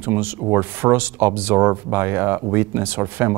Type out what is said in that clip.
Symptoms were first observed by a witness or family.